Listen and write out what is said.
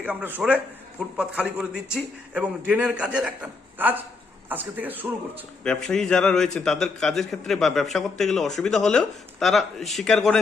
আমরা সরে ফুটপাত খালি করে দিচ্ছি এবং ড্রেনের কাজের একটা কাজ আজকে থেকে শুরু করছে। ব্যবসায়ী যারা রয়েছে তাদের কাজের ক্ষেত্রে বা ব্যবসা করতে গেলে অসুবিধা হলেও তারা স্বীকার করেন।